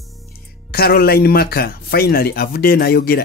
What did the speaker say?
Caroline Marcah finally avuddeyo n'ayogera.